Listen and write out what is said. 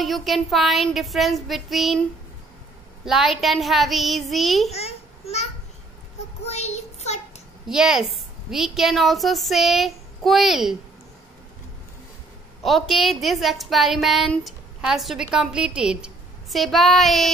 You can find difference between light and heavy easy. Yes, we can also say quill. Okay, this experiment has to be completed. Say bye.